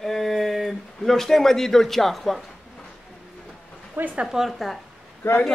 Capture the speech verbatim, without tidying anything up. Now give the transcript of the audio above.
Eh, lo stemma di Dolceacqua. Questa porta. Quella lì.